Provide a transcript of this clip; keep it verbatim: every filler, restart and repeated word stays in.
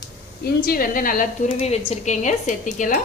இஞ்சி வந்து நல்லா துருவி வச்சுருக்கேங்க, சேர்த்திக்கலாம்.